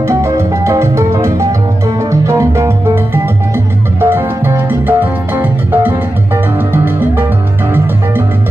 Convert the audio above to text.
(no speech)